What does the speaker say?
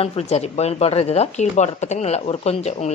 Full sorry மேல் border இதுதான். கீழ் பார்டர் பார்த்தீங்கன்னா நல்லா ஒரு கொஞ்சம் உங்களுக்கு.